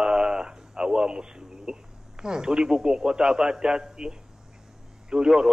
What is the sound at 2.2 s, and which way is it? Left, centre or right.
A man's voice, centre.